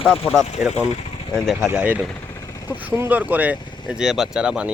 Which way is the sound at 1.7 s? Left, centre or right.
Right.